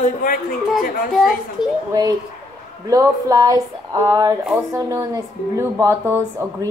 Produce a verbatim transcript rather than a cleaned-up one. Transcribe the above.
Before I clean kitchen, I want to show you something. Wait. Blowflies are also known as blue bottles or green.